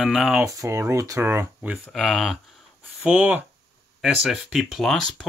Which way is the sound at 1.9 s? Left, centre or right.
Centre.